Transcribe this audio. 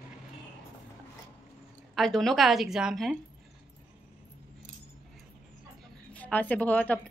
आज दोनों का आज एग्ज़ाम है। आज से बहुत अब।